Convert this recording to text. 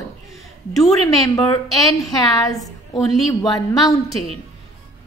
Do remember, N has only one mountain.